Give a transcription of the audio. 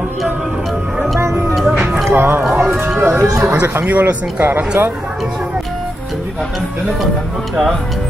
아, 어제 감기 걸렸으니까 알았죠?